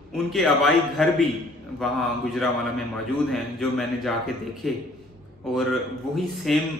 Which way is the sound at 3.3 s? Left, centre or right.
Centre.